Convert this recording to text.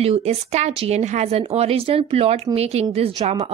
Is catchy and has an original plot, making this drama